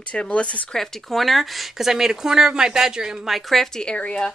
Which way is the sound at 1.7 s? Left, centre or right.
Centre.